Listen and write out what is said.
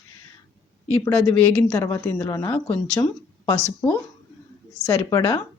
ఇప్పుడు అది వేగిన తర్వాత ఇందులోన కొంచెం పసుపు, సరిపడా.